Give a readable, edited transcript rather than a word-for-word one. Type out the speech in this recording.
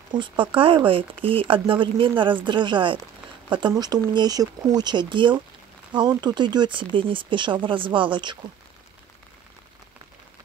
Успокаивает и одновременно раздражает, потому что у меня еще куча дел, а он тут идет себе не спеша в развалочку.